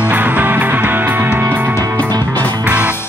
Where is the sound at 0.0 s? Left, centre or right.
Right.